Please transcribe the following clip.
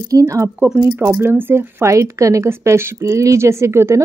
लेकिन आपको अपनी प्रॉब्लम से फाइट करने का, स्पेशली जैसे कि होता है ना।